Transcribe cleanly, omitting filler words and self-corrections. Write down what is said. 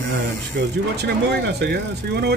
And she goes, "You watching a movie?" And I said, "Yeah." I said, "You want to watch?"